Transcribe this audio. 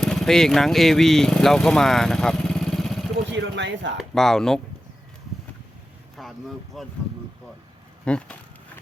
พระเอกหนัง AV เราก็มานะครับ คือบ่ขี่รถไหมสา บ่าวนก ถามเมืองก้อนถามเมืองก้อน หึ